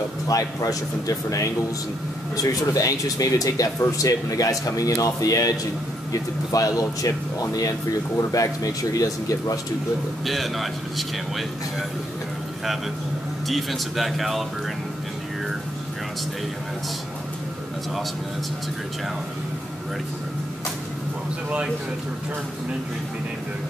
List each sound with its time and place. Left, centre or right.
0.3 s speech: left
10.2 s a man's voice: centre
13.5 s a man's voice: centre